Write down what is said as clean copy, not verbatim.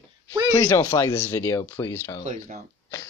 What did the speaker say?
Please don't flag this video. Please don't. Please don't.